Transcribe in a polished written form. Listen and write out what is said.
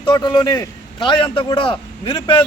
తోటలోని కాయంతా కూడా నిరుపేద.